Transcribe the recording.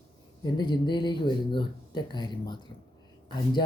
എന്റെ ചിന്തയിലേക്ക് വരുന്നത് ഒറ്റ കാര്യം മാത്രം, കഞ്ചാവ്.